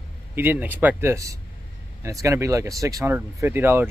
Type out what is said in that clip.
He didn't expect this. And it's going to be like a $650